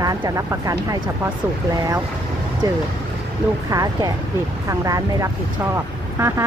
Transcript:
ร้านจะรับประกันให้เฉพาะสุกแล้ว จืด ลูกค้าแกะดิบทางร้านไม่รับผิดชอบ